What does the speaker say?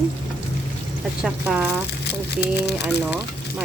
At saka, kunting ano,